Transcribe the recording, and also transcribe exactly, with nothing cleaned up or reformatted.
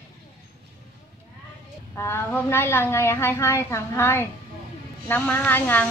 À, hôm nay là ngày hai mươi hai tháng hai năm hai nghìn.